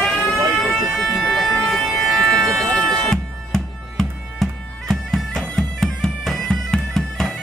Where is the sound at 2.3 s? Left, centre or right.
Centre.